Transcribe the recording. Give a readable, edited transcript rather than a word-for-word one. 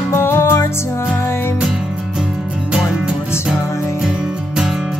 More time, one more time.